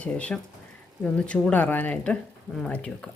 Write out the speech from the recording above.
ശേഷം ഇതൊന്ന് ചൂടാറാനായിട്ട് ഒന്ന് മാറ്റി വെക്കുക.